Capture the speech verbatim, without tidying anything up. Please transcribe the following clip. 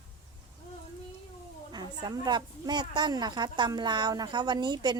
อ่ะสำหรับแม่ตั้นนะคะตำลาวนะคะ วันนี้เป็น